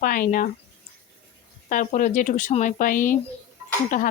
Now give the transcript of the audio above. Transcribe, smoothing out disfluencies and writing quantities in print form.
পাই না। তারপরে যেটুকু সময় পাই ফোনটা।